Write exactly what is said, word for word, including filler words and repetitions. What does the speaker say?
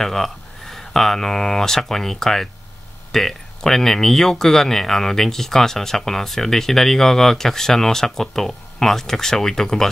が、あのー、車庫に帰って、これね、右奥がね、あの、電気機関車の車庫なんですよ。で、左側が客車の車庫と、まあ、客車を置いとく場